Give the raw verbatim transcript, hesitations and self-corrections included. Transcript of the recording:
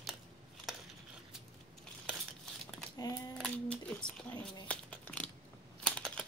And it's playing me.